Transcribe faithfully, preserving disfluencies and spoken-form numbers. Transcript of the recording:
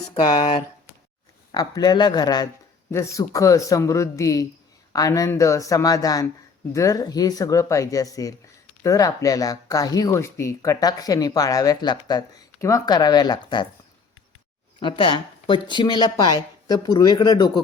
नमस्कार. आपल्याला घरात जर सुख, समृद्धी, आनंद, समाधान जर हे सगळं पाहिजे असेल तर आपल्याला काही गोष्टी कटाक्षाने पाळाव्याच लागतात किंवा कराव्या लागतात. आता पश्चिमेला पाय तर पूर्वेकडं डोकं.